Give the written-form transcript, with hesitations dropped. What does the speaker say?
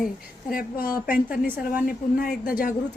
तर या पॅन्थरनी सर्वांनी पुन्हा एकदा जागृत.